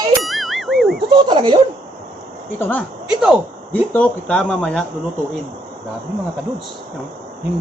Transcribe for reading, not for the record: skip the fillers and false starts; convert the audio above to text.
Totoo talaga yun? Ito na. Ito! Dito kita mamaya lulutuin. Grabe mga kadudes.